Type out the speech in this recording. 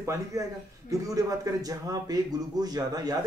पानी भी आएगा, क्योंकि उड़े बात करें जहां पे ग्लूकोज ज्यादा, याद।